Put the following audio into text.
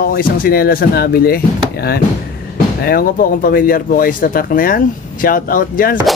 Akong isang sinelas na nabili. Yan. Ayaw ko po kung pamilyar po kayo sa tatak na yan. Shout out dyan.